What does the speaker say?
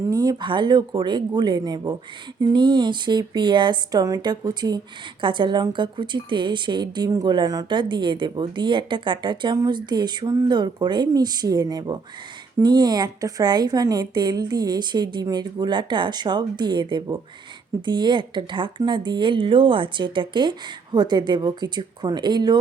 নিয়ে ভালো করে গুলে নেব। নিয়ে সেই পেঁয়াজ, টমেটো কুচি, কাঁচা লঙ্কা কুচিতে সেই ডিম গোলানোটা দিয়ে দেব। দিয়ে একটা কাঁটা চামচ দিয়ে সুন্দর করে মিশিয়ে নেব। নিয়ে একটা ফ্রাই প্যানে তেল দিয়ে সেই ডিমের গোলাটা সব দিয়ে দেব। দিয়ে একটা ঢাকনা দিয়ে লো আঁচে এটাকে হতে দেব কিছুক্ষণ। এই লো।